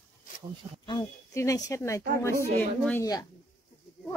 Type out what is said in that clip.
Ang tinai set nai tongma se maya.